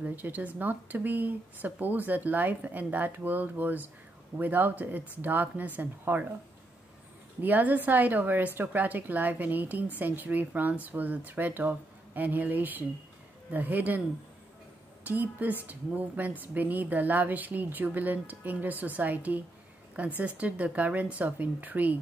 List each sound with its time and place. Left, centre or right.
0.0 s a woman's voice: right
7.4 s a woman's voice: right
15.0 s a woman's voice: centre